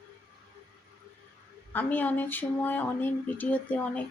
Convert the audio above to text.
আমি অনেক সময় অনেক ভিডিওতে অনেক।